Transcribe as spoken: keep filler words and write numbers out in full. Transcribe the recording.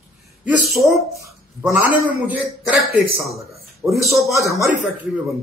ये सोप बनाने में मुझे करेक्ट एक साल लगा है और ये सोप आज हमारी फैक्ट्री में बनती।